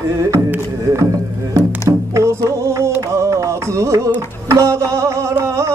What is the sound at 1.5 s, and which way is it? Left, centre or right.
Music, right.